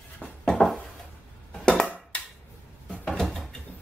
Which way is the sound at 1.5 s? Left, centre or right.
Centre.